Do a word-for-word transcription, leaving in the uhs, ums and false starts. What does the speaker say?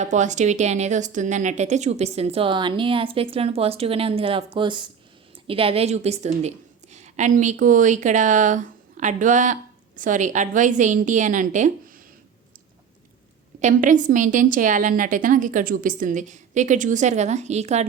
Positivity అనేది వస్తుంది అన్నట్టయితే చూపిస్తుంది. సో అన్ని ఆస్పెక్ట్స్లోనూ పాజిటివ్గానే ఉంది కదా, కోర్స్ ఇది అదే చూపిస్తుంది. అండ్ మీకు ఇక్కడ అడ్వా సారీ అడ్వైజ్ ఏంటి అని అంటే టెంపరెన్స్ మెయింటైన్ చేయాలన్నట్టయితే నాకు ఇక్కడ చూపిస్తుంది. సో ఇక్కడ చూసారు కదా ఈ కార్డ్.